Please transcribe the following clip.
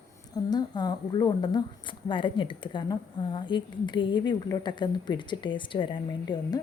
ഒന്ന് ഉള്ളു കൊണ്ടൊന്ന് വരഞ്ഞെടുത്ത്, കാരണം ഈ ഗ്രേവി ഉള്ളിലോട്ടൊക്കെ ഒന്ന് പിടിച്ച് ടേസ്റ്റ് വരാൻ വേണ്ടി ഒന്ന്.